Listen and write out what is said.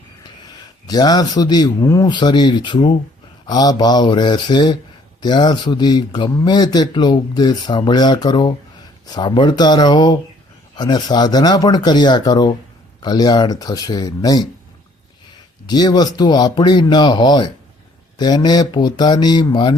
જ્યાં સુધી હું શરીર છું આ ભાવ રહેશે ત્યાં સુધી ગમે તેટલો ઉપદેશ સાંભળ્યા કરો, સાંભળતા રહો અને સાધના પણ કર્યા કરો, કલ્યાણ થશે નહીં. જે વસ્તુ આપણી ન હોય તેને પોતાની માની.